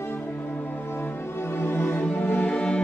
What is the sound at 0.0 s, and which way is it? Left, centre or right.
Music, left.